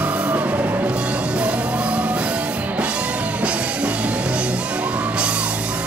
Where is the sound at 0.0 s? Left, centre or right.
Right.